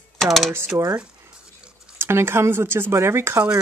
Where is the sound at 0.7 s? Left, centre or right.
Right.